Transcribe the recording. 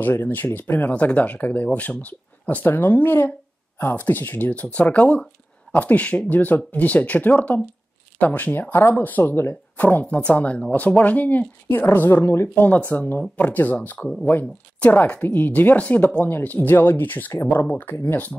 Алжире начались примерно тогда же, когда и во всем остальном мире, в 1940-х, а в 1954-м тамошние арабы создали Фронт национального освобождения и развернули полноценную партизанскую войну. Теракты и диверсии дополнялись идеологической обработкой местного.